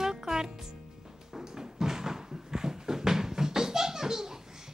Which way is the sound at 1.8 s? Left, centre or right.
Centre.